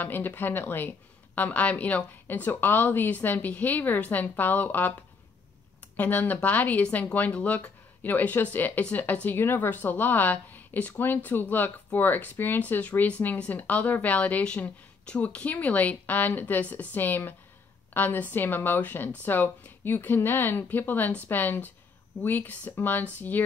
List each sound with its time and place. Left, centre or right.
0.0 s a woman's voice: left
5.9 s a woman's voice: left